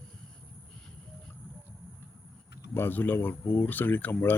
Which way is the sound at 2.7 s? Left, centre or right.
Left.